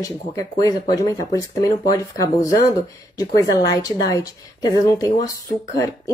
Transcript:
Em qualquer coisa pode aumentar. Por isso que também não pode ficar abusando de coisa light diet, porque às vezes não tem o açúcar.